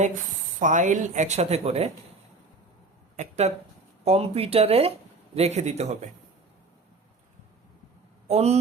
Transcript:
File একসাথে করে একটা কম্পিউটারে রেখে দিতে হবে। অন্য।